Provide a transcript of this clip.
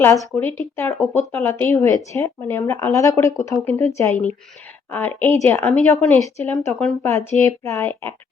Class করি ঠিক তার ওপর তলাতেই হয়েছে, মানে আমরা আলাদা করে কোথাও কিন্তু যাইনি। আর এই যে আমি যখন এসেছিলাম তখন বাজে প্রায় 1টা।